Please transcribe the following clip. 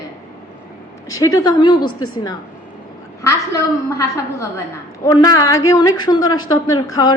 সেটা তো আমিও বুঝতেছি না। হাসলেও হাসা বোঝা যায় না। ও না, আগে অনেক সুন্দর আসতো আপনার খাওয়ার।